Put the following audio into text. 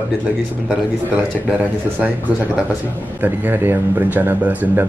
Update lagi sebentar lagi setelah cek darahnya selesai. Gue sakit apa sih? Tadinya ada yang berencana balas dendam.